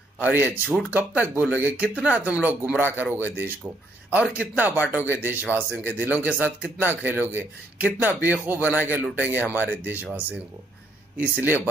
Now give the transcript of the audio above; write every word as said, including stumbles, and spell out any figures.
और ये झूठ कब तक बोलोगे? कितना तुम लोग गुमराह करोगे देश को और कितना बांटोगे देशवासियों के दिलों के साथ, कितना खेलोगे, कितना बेवकूफ बना के लूटेंगे हमारे देशवासियों को। इसलिए।